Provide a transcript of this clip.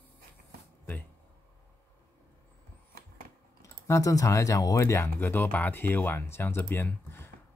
对。那正常来讲，我会两个都把它贴完，像这边。